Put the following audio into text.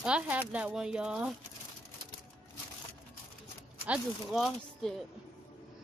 I have that one, y'all. I just lost it.